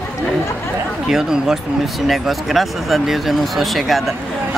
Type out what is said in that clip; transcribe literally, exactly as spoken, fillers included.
Né? Que eu não gosto muito desse negócio, graças a Deus eu não sou chegada.